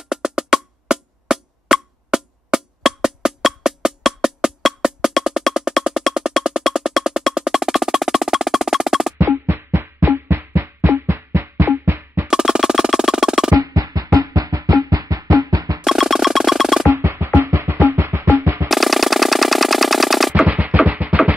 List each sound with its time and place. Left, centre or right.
0.1 s music: centre
7.3 s percussion: centre
9.3 s music: right
12.3 s music: centre
13.6 s music: right
15.8 s music: centre
16.9 s music: right
18.7 s a sound: centre
20.4 s music: right